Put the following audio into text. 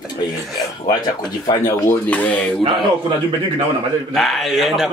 Wacha kujifanya uoni wewe. No, kuna jumbe nyingi naona. Ah, enda.